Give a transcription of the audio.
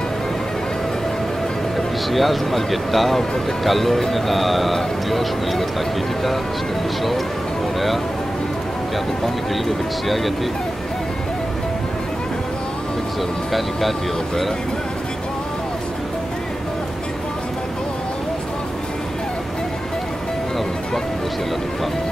Πλησιάζουμε αρκετά, οπότε καλό είναι να μειώσουμε λίγο ταχύτητα στο μισό, ωραία, και να το πάμε και λίγο δεξιά, γιατί δεν ξέρω, μου κάνει κάτι εδώ πέρα. Για να δούμε πού ακριβώς θέλει να το πάμε.